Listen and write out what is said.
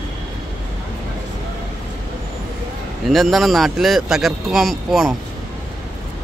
നിന്റെ എന്താണ് നാട്ടിൽ തകർക്കാൻ പോവാണോ?